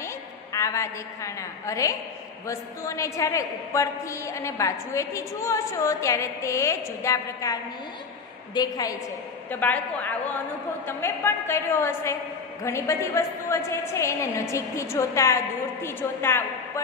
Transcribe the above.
આવા દેખાણા. અરે, વસ્તુઓને જ્યારે ઉપરથી અને બાજુએથી જુઓ છો ત્યારે તે જુદા પ્રકારની દેખાય છે. તો બાળકો, આવો અનુભવ તમે પણ કર્યો હશે. ઘણી બધી વસ્તુઓ જે છે એને નજીકથી જોતા, દૂરથી જોતા, ઉપર.